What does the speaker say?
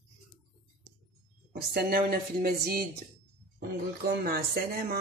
واستنونا في المزيد، ونقول لكم مع السلامة.